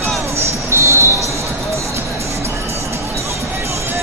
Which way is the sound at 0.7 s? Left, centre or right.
Right.